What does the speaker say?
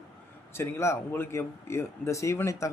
சரிங்களா? உங்களுக்கு இந்த செய்வனை.